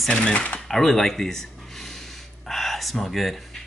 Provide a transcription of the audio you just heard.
Cinnamon. I really like these. Smell good.